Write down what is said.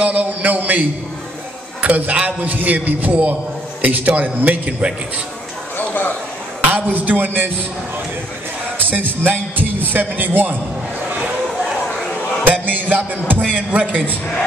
Y'all don't know me because I was here before they started making records. I was doing this since 1971. That means I've been playing records.